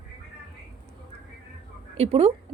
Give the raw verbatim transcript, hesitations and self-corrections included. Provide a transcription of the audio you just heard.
ఇప్పుడు.